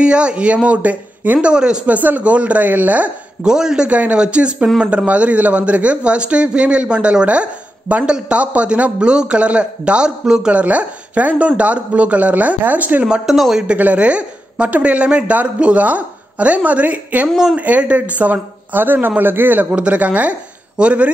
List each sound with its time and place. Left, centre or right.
0.0 s a woman's voice: right
1.5 s a man's voice: centre
1.9 s speech: right
3.4 s a man's voice: centre
3.9 s a woman's voice: right
10.5 s a woman's voice: right
13.3 s a man's voice: centre
13.7 s a woman's voice: right
19.7 s a woman's voice: right